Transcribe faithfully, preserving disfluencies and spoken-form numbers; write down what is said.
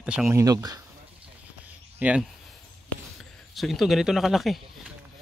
Ito siyang mahinog. Ayan. So ito, ganito na kalaki.